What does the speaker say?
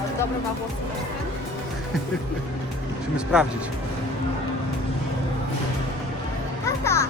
Dobry ma włosy nasz syn? Musimy sprawdzić. Tata!